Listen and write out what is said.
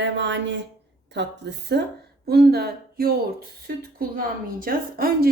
Revani tatlısı. Bunda yoğurt, süt kullanmayacağız. Önce